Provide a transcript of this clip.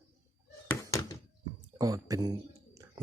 ก็เป็น